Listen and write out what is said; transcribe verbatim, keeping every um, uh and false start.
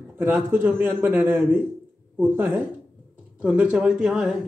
रात को जो हमने अन्न बनाना है अभी उतना है, तो अंदर चपाती यहाँ है।